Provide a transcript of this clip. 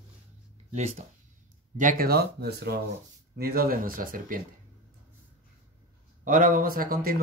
Listo. Ya quedó nuestro nido de nuestra serpiente. Ahora vamos a continuar.